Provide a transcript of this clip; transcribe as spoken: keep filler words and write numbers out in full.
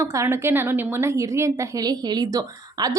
ಕಾರಣಕ್ಕೆ ನಾನು ನಿಮ್ಮನ್ನು ಇರ್ರಿ ಅಂತ ಹೇಳಿ ಹೇಳಿದ್ದು. ಅದು.